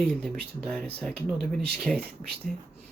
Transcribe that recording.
Değil demiştim daire sakinine. O da beni şikayet etmişti.